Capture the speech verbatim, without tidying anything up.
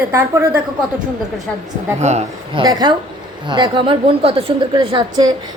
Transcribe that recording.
তারপরেও দেখো কত সুন্দর করে সাজছে, দেখো। হ্যাঁ, হ্যাঁ। দেখাও। হ্যাঁ। দেখো আমার বোন কত সুন্দর করে সাজছে।